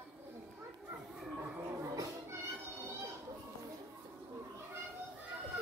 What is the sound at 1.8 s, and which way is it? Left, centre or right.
Music, right.